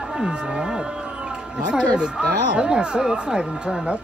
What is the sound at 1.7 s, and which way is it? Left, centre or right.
Speech, centre.